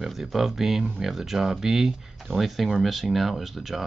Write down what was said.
We have the above beam, we have the jaw B. The only thing we're missing now is the jaw.